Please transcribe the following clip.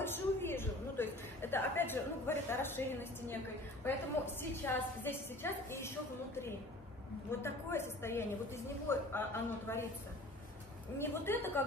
Больше увижу. Ну, то есть это, опять же, ну, говорит о расширенности некой. Поэтому сейчас, здесь и сейчас и еще внутри. Вот такое состояние, вот из него оно творится. Не вот это как